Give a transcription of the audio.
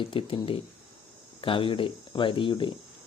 സാഹിത്യത്തിന്റെ, കവിയുടെ വരിയുടെ.